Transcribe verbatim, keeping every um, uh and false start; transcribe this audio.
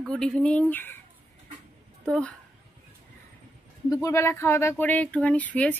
Good evening. তো দুপুরবেলা খাওয়া দাওয়া করে একটুখানি শুয়েছি।